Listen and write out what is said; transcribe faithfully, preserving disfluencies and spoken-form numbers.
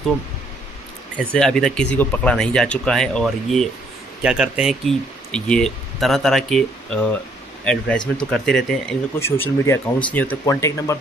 तो ऐसे अभी तक किसी को पकड़ा नहीं जा चुका है। और ये क्या करते हैं कि ये तरह तरह के एडवर्टाइजमेंट तो करते रहते हैं, इनका कोई social media accounts नहीं होते, कॉन्टैक्ट नंबर।